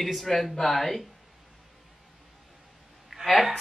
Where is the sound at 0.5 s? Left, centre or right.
Centre.